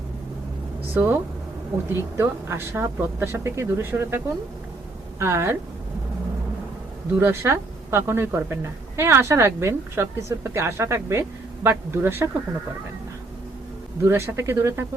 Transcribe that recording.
So অতিরিক্ত আশা প্রত্যাশা থেকে দূরে সরে থাকুন, আর দুরাশা কখনোই করবেন না। হ্যাঁ, আশা রাখবেন, সবকিছুর প্রতি আশা থাকবে, বাট দুরাশা কখনো করবেন না। দুরাশা থেকে দূরে থাকুন।